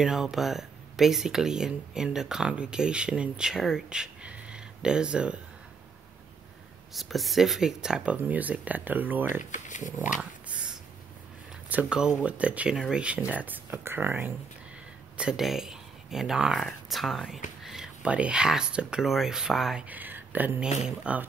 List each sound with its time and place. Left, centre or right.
0.0 s speech: centre
6.9 s speech: centre
8.1 s speech: right
10.5 s a sound: centre
11.7 s speech: right
13.7 s speech: right
15.3 s speech: centre
18.0 s speech: centre
19.0 s speech: centre
19.8 s speech: right
20.6 s speech: centre